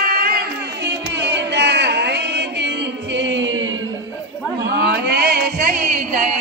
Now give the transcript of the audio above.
बिदाई दिन्छे म यसै।